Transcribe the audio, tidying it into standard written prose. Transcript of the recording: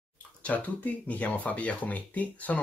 Ciao a tutti, mi chiamo Fabio Iacometti, sono